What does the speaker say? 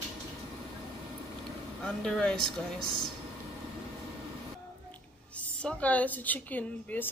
And the rice, guys. So guys, the chicken basically.